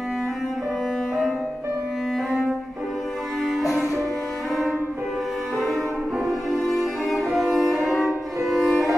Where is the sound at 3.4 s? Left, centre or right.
Centre.